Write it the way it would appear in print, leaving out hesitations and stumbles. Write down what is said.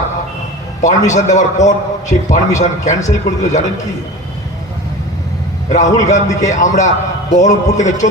Permission দেওয়ার পর সেই পারমিশন ক্যান্সেল করে দিল। জানেন কি? রাহুল গান্ধীকে আমরা বহরমপুর থেকে